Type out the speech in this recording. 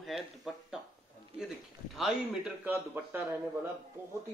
है दुपट्टा, ये देखिए 2.5 मीटर का दुपट्टा रहने वाला, बहुत ही।